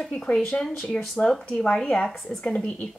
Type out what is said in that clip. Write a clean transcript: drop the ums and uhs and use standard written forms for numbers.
Equations, your slope dy dx is going to be equal